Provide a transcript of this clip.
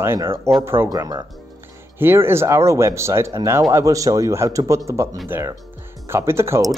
Designer or programmer. Here is our website, and now I will show you how to put the button there. Copy the code.